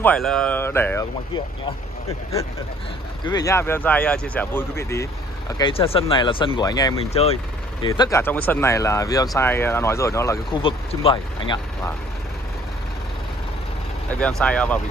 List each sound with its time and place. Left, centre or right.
0.0 s speech: centre
3.3 s speech: centre
5.6 s speech: centre
14.1 s speech: centre